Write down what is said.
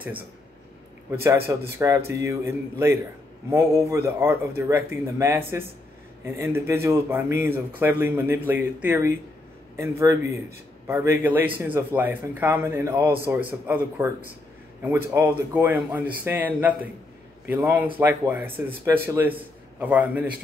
Which I shall describe to you in later. Moreover, the art of directing the masses and individuals by means of cleverly manipulated theory and verbiage, by regulations of life in common and all sorts of other quirks, in which all the Goyim understand nothing, belongs likewise to the specialists of our administration.